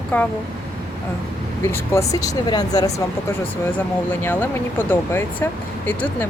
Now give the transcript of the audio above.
Каву. Більш класичний варіант, зараз вам покажу своє замовлення, але мені подобається. І тут не